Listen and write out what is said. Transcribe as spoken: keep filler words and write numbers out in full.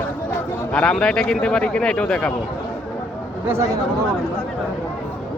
আর আমরা এটা কিনতে পারি কিনা এটাও দেখাবো। বেচা কিনা কথা বলেন।